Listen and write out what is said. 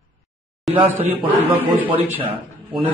जिला स्तरीय प्रतिभा खोज परीक्षा।